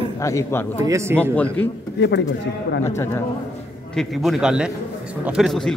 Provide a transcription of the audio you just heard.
हाँ, एक बार फिर ये मॉक पोल की ये पड़ी पर्ची पुरानी। अच्छा, ठीक ठीक, वो निकाल लें और फिर इसको सील।